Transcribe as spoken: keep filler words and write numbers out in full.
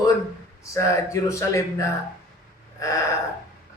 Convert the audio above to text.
Sa Jerusalem na uh,